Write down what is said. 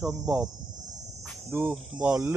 ชมบ่อ ดูบ่อล